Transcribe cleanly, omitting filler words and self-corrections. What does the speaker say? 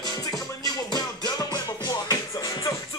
Tickling you around Delaware before I enter. So.